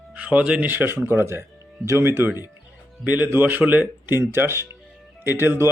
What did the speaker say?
সহজেই নিষ্কাশন করা যায়। জমি তৈরি: বেলে দোআঁশ হলে 3 চাষ, এঁটেল।